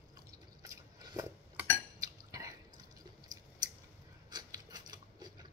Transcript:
(no speech)